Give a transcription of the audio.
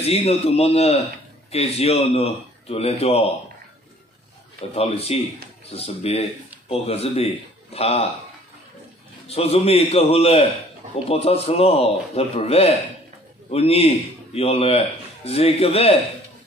Zi nu tuo monyü kezieu nu tuolietuo. Ketholeshü süsü bi, puo kezhü bi tha. Sozumi kehou le, uko tsa chülo ho lhüpürve, unyi yo le, ze keve,